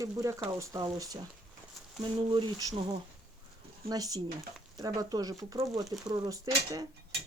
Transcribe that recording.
Буряка осталося минулорічного насіння. Треба теж попробувати проростити.